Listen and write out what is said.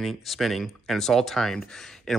spinning, and it's all timed. And